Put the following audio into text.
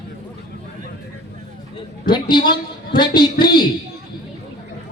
21-23.